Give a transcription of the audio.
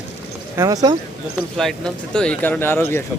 হ্যাঁ মাসুম, নতুন ফ্লাইট নামছে তো এই কারণে আরবিয়া সব।